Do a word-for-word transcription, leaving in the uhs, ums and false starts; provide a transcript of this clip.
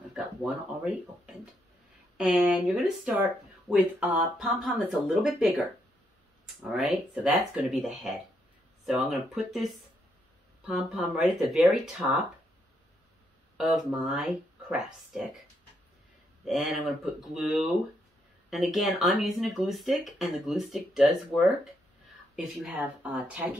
I've got one already opened. And you're gonna start with a pom-pom that's a little bit bigger. All right, so that's gonna be the head. So I'm gonna put this pom-pom right at the very top of my craft stick. Then I'm gonna put glue. And again, I'm using a glue stick, and the glue stick does work. If you have uh, tacky